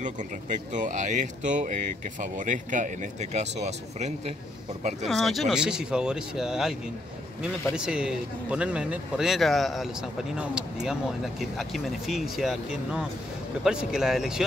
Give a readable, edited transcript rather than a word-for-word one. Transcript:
Con respecto a esto, que favorezca en este caso a su frente por parte de No, yo no sé si favorece a alguien. A mí me parece poner a los sanjuaninos, digamos, a quién beneficia, a quién no. Me parece que las elecciones